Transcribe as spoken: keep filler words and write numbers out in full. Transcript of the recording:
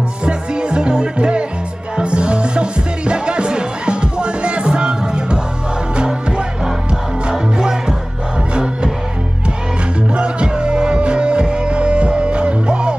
섹시해서 노는 때 Seoul City 다 같이 One last time. What? What? 너의.